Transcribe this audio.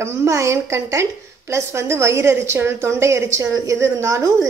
ரொம்ப iron content plus வந்து வயிறு எரிச்சல், தொண்டை எரிச்சல் எது இருந்தாலும்.